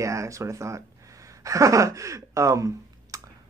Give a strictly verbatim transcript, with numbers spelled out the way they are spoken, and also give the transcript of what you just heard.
Yeah, that's what I thought. um.